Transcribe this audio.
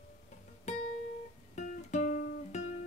(no speech)